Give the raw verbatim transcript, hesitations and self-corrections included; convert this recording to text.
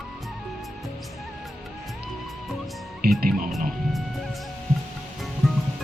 ઇતિ મૌનમ.